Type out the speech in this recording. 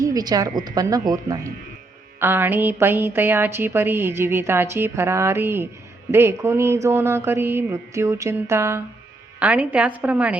विचार उत्पन्न होत नाही. आणि पै तयाची परी जीविताची फरारी, देखोनी जो न करी मृत्यू चिंता. आणि त्याचप्रमाणे.